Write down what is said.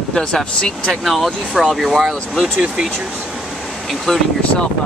It does have sync technology for all of your wireless Bluetooth features, including your cell phone.